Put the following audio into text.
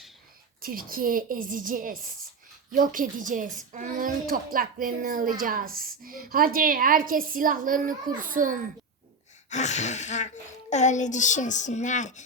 Türkiye'yi ezeceğiz. Yok edeceğiz. Onların topraklarını alacağız. Hadi herkes silahlarını kursun. Öyle düşünsünler.